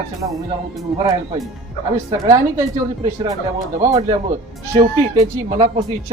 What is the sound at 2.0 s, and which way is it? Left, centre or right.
Speech, centre.